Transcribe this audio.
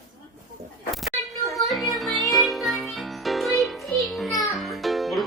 물.